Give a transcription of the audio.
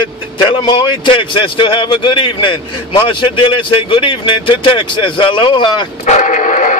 Tell them all in Texas to have a good evening. Marsha Dillon say good evening to Texas. Aloha.